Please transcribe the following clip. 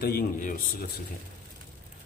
对应也有4个磁铁。